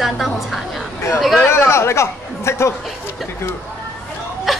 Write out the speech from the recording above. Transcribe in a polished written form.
盞燈好殘眼。你講，你講，你講，take two。 Take two。